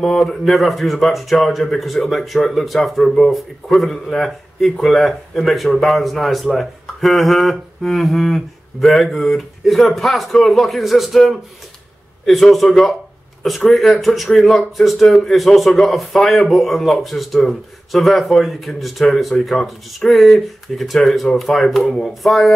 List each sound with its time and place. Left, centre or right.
0.0 s speech: centre